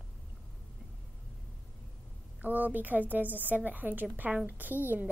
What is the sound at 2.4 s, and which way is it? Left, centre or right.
A woman's voice, right.